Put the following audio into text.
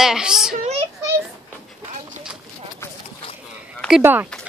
This. Goodbye.